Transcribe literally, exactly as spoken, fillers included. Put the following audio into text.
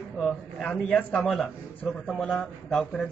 अ, आणि याच कामाला सर्वप्रथम मला गावकऱ्यांचं.